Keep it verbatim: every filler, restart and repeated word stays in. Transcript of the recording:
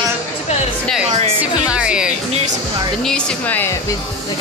Super, Super No, Mario. Super Mario. New Super Mario. The new Super Mario with like.